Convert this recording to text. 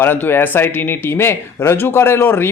પરંતુ એસઆઈટીની ટીમે રજૂ કરેલો.